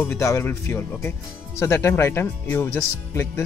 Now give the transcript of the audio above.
with the available fuel. Okay, so that time, right time, you just click this.